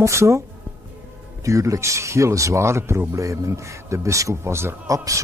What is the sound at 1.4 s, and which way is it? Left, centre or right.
A man's voice, right.